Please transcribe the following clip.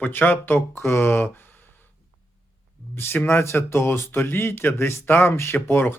Початок 17 століття, десь там ще порох.